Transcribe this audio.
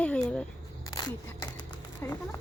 হয়ে যাবে। এই দেখ, হয়ে গেল।